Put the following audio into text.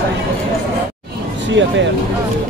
Sì, aperto.